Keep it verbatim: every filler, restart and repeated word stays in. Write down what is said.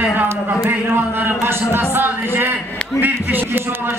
Meydanında pehlivanların başında sadece bir kişi, kişi olacak.